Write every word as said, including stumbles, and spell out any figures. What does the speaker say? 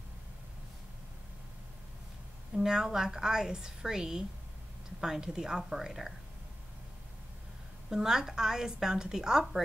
And now L A C I is free to bind to the operator. When L A C I is bound to the operator,